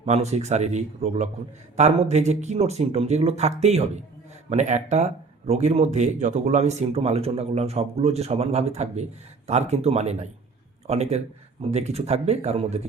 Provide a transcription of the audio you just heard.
মানসিক শারীরিক রোগ লক্ষণ। তার মধ্যে যে কি নোট সিমটম যেগুলো থাকতেই হবে, মানে একটা রোগীর মধ্যে যতগুলো আমি সিমটম আলোচনা করলাম সবগুলো যে সমানভাবে থাকবে তার কিন্তু মানে নাই। অনেকের মধ্যে কিছু থাকবে, কারোর মধ্যে কিছু।